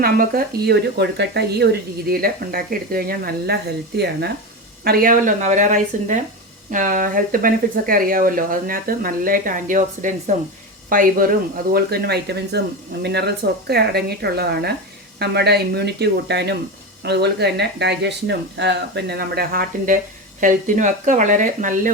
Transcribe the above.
നമുക്ക് ഈ ഒരു കൊഴുക്കട്ട ഈ ഒരു രീതിയിൽ ഉണ്ടാക്കിയെടുത്തു കഴിഞ്ഞാൽ നല്ല ഹെൽത്തിയാണ്. അറിയാമല്ലോ, നവര റൈസിന്റെ ഹെൽത്ത് ബെനിഫിറ്റ്സ് ഒക്കെ അറിയാമല്ലോ. അതിനകത്ത് നല്ലതായിട്ട് ആൻറ്റി ഓക്സിഡൻസും ഫൈബറും അതുപോലെ തന്നെ വൈറ്റമിൻസും മിനറൽസും ഒക്കെ അടങ്ങിയിട്ടുള്ളതാണ്. നമ്മുടെ ഇമ്മ്യൂണിറ്റി കൂട്ടാനും അതുപോലെ തന്നെ ഡൈജഷനും പിന്നെ നമ്മുടെ ഹാർട്ടിന്റെ ഹെൽത്തിനും ഒക്കെ വളരെ നല്ല.